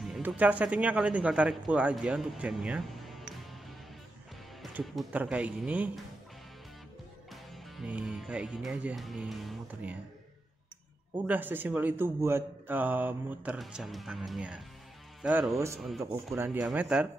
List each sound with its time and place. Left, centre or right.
0.0 s speech: centre
4.7 s speech: centre
7.7 s speech: centre
11.2 s speech: centre